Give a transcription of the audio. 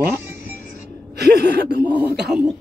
Tumawa kamok.